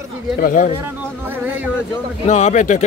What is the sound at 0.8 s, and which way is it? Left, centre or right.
Music, centre.